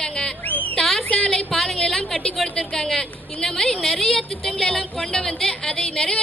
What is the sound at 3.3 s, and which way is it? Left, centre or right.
Speech, left.